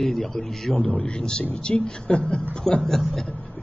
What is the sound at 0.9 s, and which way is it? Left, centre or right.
A woman's voice, centre.